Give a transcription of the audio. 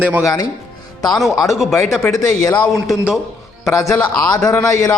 కానీ తాను అడుగు బయట పెడితే ఎలా ఉంటుందో, ప్రజల ఆదరణ ఎలా